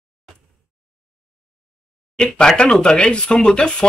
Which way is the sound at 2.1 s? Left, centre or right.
Left.